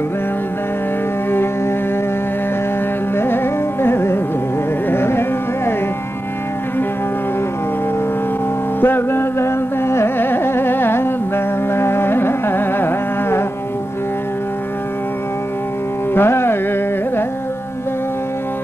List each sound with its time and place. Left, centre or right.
3.2 s carnatic music: left
8.8 s carnatic music: left
16.1 s music: left